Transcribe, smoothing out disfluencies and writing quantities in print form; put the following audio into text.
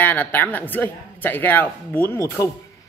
Là 8 lạng rưỡi, chạy ga 410.